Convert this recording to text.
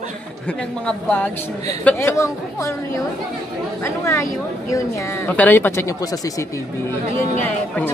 Ng mga bags. Ewan ko kung ano yun. Ano nga yun? Yun nga. Pero yung pa-check niyo po sa CCTV. Ayun nga eh.